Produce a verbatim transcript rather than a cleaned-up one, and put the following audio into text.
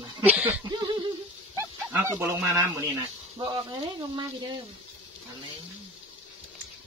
เอาคือบ่ลงมาน้ำมื้อนี้นะ บ่ออกเลยเด้ลงมาพี่เดิม อะไร